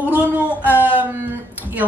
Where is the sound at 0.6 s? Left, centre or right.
Left.